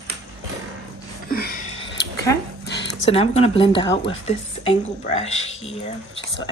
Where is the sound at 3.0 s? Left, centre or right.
Centre.